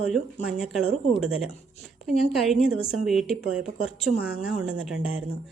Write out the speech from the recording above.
ഒരു മഞ്ഞ കളറ് കൂടുതൽ. അപ്പോൾ ഞാൻ കഴിഞ്ഞ ദിവസം വീട്ടിൽ പോയപ്പോൾ കുറച്ച് മാങ്ങ കൊണ്ടുവന്നിട്ടുണ്ടായിരുന്നു.